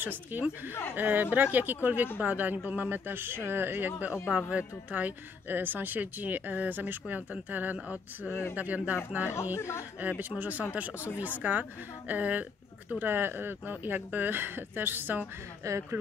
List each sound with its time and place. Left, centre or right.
0.0 s speech: right
4.4 s speech: centre
9.6 s speech: left
9.9 s speech: right
11.0 s speech: left
11.2 s speech: right
15.6 s speech: right